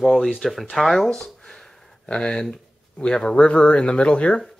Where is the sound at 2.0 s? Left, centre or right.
Left.